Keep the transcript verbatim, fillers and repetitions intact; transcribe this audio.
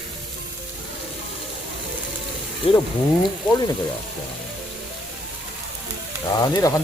이래 붕 꼴리는 거야. 야, 니는 한.